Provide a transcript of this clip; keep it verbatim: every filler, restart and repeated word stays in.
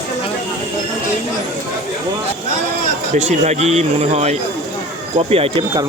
বেশিরভাগই মনে হয় কপি আইটেম, কারণ।